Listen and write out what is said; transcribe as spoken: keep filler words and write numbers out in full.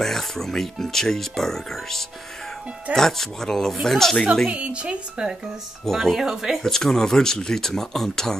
Bathroom eating cheeseburgers. That's what'll eventually lead. Stop eating cheeseburgers, Well, Bunny Elvis. It's gonna eventually lead to my untimely.